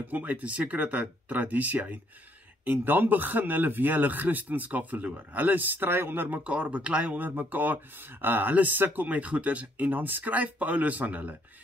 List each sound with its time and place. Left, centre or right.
0.0 s speech: right
6.4 s speech: right